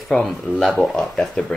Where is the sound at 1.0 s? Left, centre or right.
Centre.